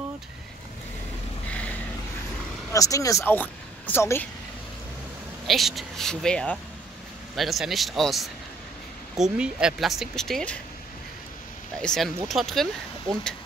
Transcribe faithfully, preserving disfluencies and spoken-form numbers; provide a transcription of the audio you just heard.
Das Ding ist auch, sorry, echt schwer, weil das ja nicht aus Gummi, äh, Plastik besteht. Da ist ja ein Motor drin und